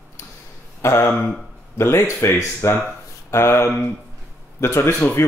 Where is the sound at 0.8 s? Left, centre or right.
Left.